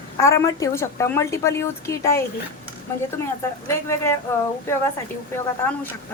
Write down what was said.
आरामात ठेवू शकता. Multiple use kit आहे ही, म्हणजे तुम्ही याचा वेगवेगळ्या उपयोगासाठी उपयोगात आणू शकता.